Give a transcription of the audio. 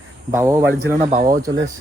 বাবাও বাড়ি ছিল না, বাবাও চলে এসেছে।